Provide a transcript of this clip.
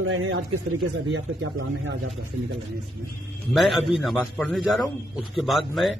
रहे हैं आज किस तरीके से, अभी आपका क्या प्लान है, आज आप घर से निकल रहे हैं इसमें? मैं अभी नमाज पढ़ने जा रहा हूँ, उसके बाद मैं।